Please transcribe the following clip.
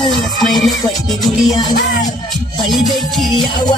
ಸ್ಮೈಲ ಕೊಟ್ಟಿ ಗುಡಿಯಾಗ, ಬಳಿಬೇಕಿ ಯಾವ.